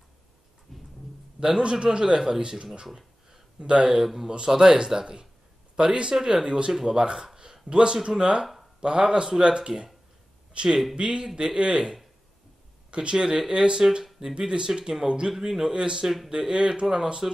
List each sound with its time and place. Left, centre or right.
0.7 s thunder: centre
1.4 s a man's voice: right
3.3 s a sound: centre
3.9 s a man's voice: centre; by 11.9 s right
12.9 s a man's voice: right
15.7 s a man's voice: right